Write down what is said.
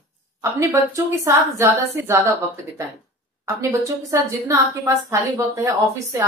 अपने बच्चों के साथ ज्यादा से ज्यादा वक्त बिताएं। अपने बच्चों के साथ जितना आपके पास खाली वक्त है, ऑफिस से।